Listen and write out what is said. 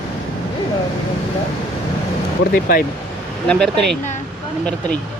45. Number 3. Number 3.